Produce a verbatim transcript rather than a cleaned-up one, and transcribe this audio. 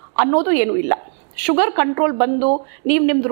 ಅನ್ನೋದು ಏನೂ ಇಲ್ಲ. ಶುಗರ್ ಕಂಟ್ರೋಲ್ ಬಂದು ನೀವು ನಿಮ್ದು.